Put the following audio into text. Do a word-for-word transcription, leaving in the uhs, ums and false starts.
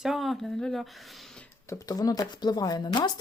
Ля-ля-ля. Тобто воно так впливає на настрій.